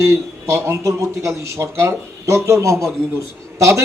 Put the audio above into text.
অন্তর্বর্তীকালীন সরকার ডক্টর মোহাম্মদ ইউনূস, তাদের।